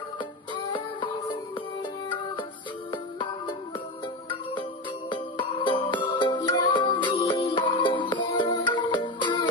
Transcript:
أغثنا يا رسول الله، يا عظيم الجاه.